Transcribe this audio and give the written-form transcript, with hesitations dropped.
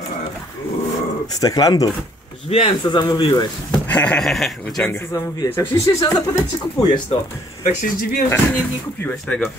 Z Techlandu. Już wiem, co zamówiłeś. Wyciągaj. Wiem, co zamówiłeś. Ja się jeszcze zapytać, czy kupujesz to. Tak się zdziwiłem, że nie kupiłeś tego.